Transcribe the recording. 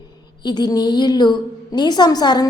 ఇది నీ ఇల్లు, నీ సంసారం.